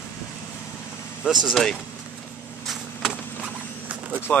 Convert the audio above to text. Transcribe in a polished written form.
This is a, looks like.